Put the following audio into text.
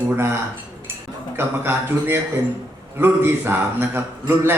รุณากรรมการชุดนี้เป็นรุ่นที่3นะครับ รุ่นแรก